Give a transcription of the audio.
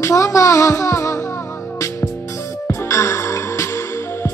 Mama.